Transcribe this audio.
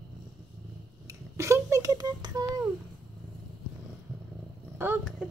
Look at that tongue. Oh, good.